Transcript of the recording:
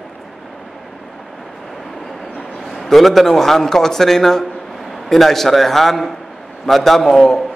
Dowladdana waxaan ka codsanaynaa inay sharci ahaan, maadaama oo.